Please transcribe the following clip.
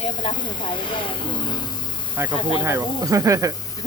เวลาที่หนูขายก็ ให้เขาพูดให้วะ